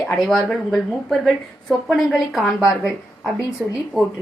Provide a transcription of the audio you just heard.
அடைவார்கள், உங்கள் மூப்பர்கள் சொப்பனங்களை காண்பார்கள் அப்படின்னு சொல்லி போட்டு.